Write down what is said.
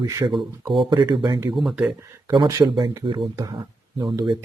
ವಿಷಯಗಳು ಕೋಆಪರೇಟಿವ್ ಬ್ಯಾಂಕಿಗೂ ಮತ್ತು ಕಮರ್ಷಿಯಲ್ ಬ್ಯಾಂಕಿಗೂ ಇರುವಂತಹ ಒಂದು ವ್ಯತ್ಯಾಸ.